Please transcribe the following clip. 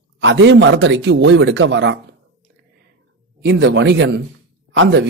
அதே மரத்தடிக்கு ஓய்வெடுக்க வரான். இந்த வணிகன் அந்த